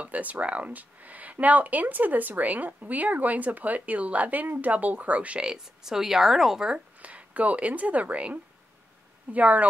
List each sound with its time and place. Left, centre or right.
0.0 s speech: right
5.4 s speech: centre
6.7 s speech: right